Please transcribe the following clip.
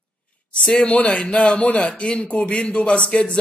C'est منى، إنها منى، une copine de basket.